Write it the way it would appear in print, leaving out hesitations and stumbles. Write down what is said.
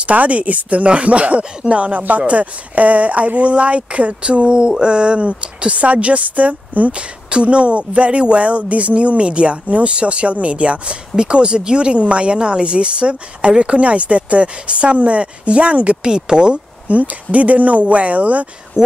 Study is the normal. Yeah. No, but I would like to suggest to know very well this new media, new social media, because during my analysis I recognized that some young people didn't know well.